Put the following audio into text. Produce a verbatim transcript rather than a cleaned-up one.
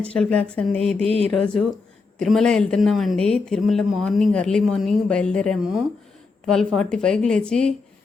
Natural blogs అండి ఇది. ఈరోజు తిరుమల వెళ్తున్నామండి. తిరుమల morning early morning బయలుదేరాము. ట్వెల్వ్ ఫార్టీ ఫైవ్కి లేచి.